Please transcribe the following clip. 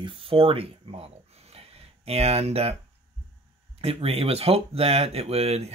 40 model. And it was hoped that it would